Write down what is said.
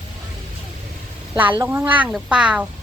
หลานลงข้างล่างหรือเปล่า